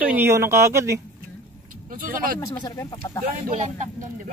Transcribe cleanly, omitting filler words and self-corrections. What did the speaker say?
Ito, inihaw ng kaagad eh. Pero kasi mas masarap yung papataka. Walang tap doon, di ba?